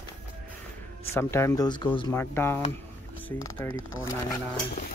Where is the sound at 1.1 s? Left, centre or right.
Centre.